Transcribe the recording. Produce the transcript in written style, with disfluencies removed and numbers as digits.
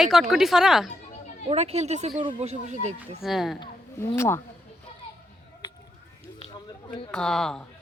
এই কটকটি ফাড়া। ওরা খেলতেছে, গরু বসে বসে দেখতেছে। হ্যাঁ। মুয়া। আ।